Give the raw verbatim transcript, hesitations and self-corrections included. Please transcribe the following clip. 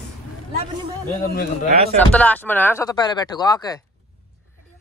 सब तो लास्ट में आया, सब तो पहले बैठेगा आके।